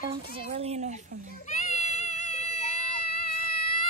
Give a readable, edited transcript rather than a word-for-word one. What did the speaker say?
Because I'm really annoyed from him.